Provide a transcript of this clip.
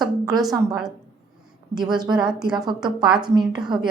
सगळं सांभाळत. दिवसभरात तिला फक्त 5 मिनिटं हवी.